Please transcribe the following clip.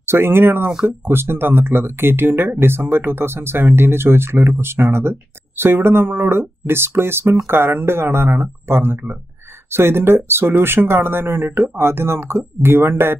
So ഇങ്ങനെയാണ് നമുക്ക് question തന്നിട്ടുള്ളത്. KTUവിന്റെ ഡിസംബർ 2017 ചോദിച്ചിട്ടുള്ള ഒരു ക്വസ്റ്റ്യൻ ആണത്. സോ ഇവിടെ നമ്മളോട് ഡിസ്പ്ലേസ്മെന്റ് കറണ്ട് കാണാനാണ് പറഞ്ഞിട്ടുള്ളത്. സോ ഇതിന്റെ സൊല്യൂഷൻ കാണുന്നതിന് വേണ്ടിയിട്ട് ആദ്യം നമുക്ക് ഗിവൺ ഡാറ്റ